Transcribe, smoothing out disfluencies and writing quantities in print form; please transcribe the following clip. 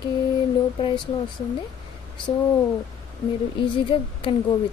లో ప్రైస్లో వస్తుంది. సో మీరు ఈజీగా can go with.